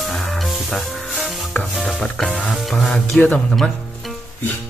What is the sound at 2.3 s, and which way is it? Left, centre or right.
Music, centre.